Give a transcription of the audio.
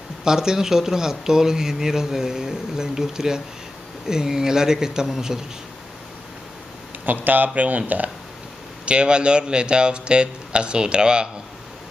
Parte de nosotros a todos los ingenieros de la industria en el área que estamos nosotros. Octava pregunta. ¿Qué valor le da usted a su trabajo?